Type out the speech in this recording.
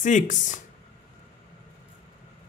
6.